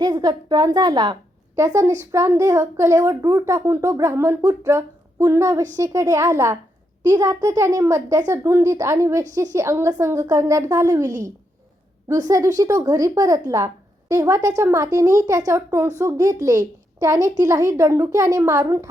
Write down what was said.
तेथेच गतप्राण झाला. त्याचा निष्प्राण देह कलेवर दूर टाकून तो ब्राह्मणपुत्र पुन्हा वेश्येकडे आला. ती रात्र त्याने मद्याच्या धुंदीत आणि वेश्येशी अंगसंग करण्यात घालविली. दुसऱ्या दिवशी तो घरी परतला तेव्हा त्याच्या मातेनेही त्याच्यावर तोंडसुख घेतले. त्याने तिलाही दंडुक्याने मारून.